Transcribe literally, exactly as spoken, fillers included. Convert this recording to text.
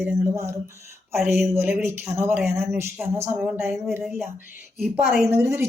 മാറും. പഴയതുപോലെ വിളിക്കാനോ പറയാനോ അന്വേഷിക്കാനോ സമയം ഉണ്ടായെന്ന് വരില്ല. ഈ പറയുന്നവർ.